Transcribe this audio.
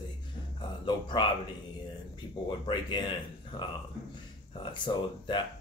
Low poverty, and people would break in. So that.